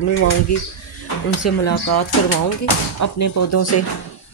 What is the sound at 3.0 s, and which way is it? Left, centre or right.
Speech, left.